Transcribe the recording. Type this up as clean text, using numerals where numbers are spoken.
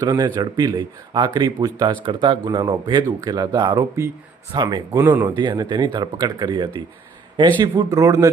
પુત્રને ઝડપી લઈ આકરી પૂછતાછ કરતા ગુનાનો ભેદ ઉકેલાતા આરોપી સામે ગુનો નોંધી અને તેની ધરપકડ કરી હતી. 80 ફૂટ રોડ.